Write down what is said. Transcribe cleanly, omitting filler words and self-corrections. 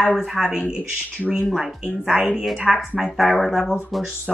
I was having extreme like anxiety attacks. My thyroid levels were so